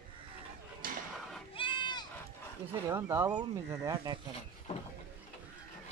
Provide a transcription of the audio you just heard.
यसरी हो नि त, अब पो मिल्छ त यार ट्र्याक्टर।